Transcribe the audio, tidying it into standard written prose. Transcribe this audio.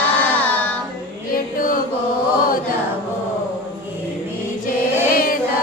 ఎటు పోదవో ఏమి చేతవో.